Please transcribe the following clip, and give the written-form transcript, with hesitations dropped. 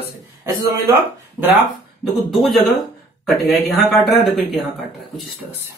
से। ऐसे समझ लो आप, ग्राफ देखो दो जगह कटेगा, एक यहां काट रहा है, देखो एक यहां काट रहा है, कुछ इस तरह से।